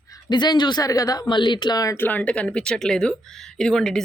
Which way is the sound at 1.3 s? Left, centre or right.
Left.